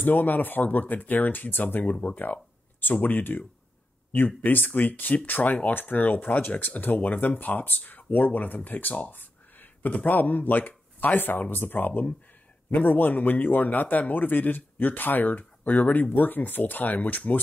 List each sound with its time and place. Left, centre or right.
0.0 s speech: left